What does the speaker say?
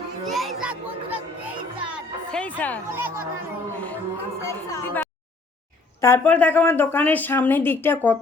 সেই স্বাদ বন্ধুরা, সেই স্বাদ। সেই স্বাদ। বলে কথা নেই। তারপর দেখো আমার দোকানের সামনের দিকটা কত।